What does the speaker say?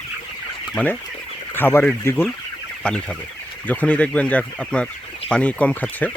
মানে খাবারের দ্বিগুণ পানি খাবে। যখনই দেখবেন যে আপনার পানি কম খাচ্ছে।